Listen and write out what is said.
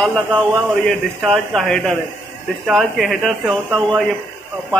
लगा हुआ है और ये डिस्चार्ज का हेडर है। डिस्चार्ज के हेडर से होता हुआ ये।